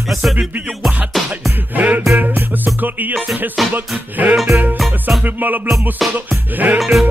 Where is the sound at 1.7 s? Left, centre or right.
Right.